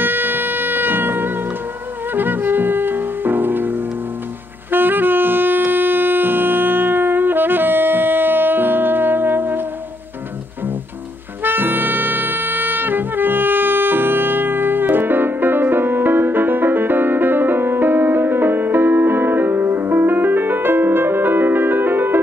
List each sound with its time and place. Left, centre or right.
0.0 s music: right
4.6 s saxophone: right
11.4 s music: right